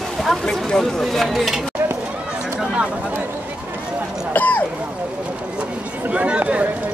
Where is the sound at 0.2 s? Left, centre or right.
Centre.